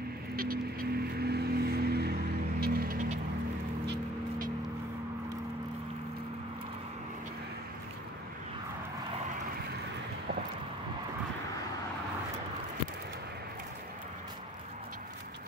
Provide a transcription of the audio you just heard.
(no speech)